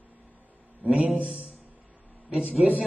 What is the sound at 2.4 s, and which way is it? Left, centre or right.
Speech, right.